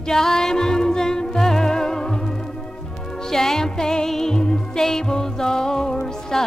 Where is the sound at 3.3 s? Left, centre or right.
Centre.